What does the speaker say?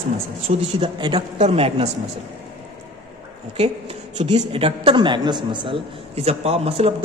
Muscle. So this is the adductor magnus muscle. Okay, so this adductor magnus muscle is a muscle of